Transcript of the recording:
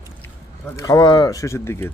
খাওয়া শেষের দিকে।